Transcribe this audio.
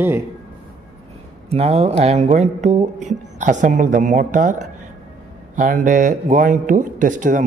Okay. Now I am going to assemble the motor and going to test the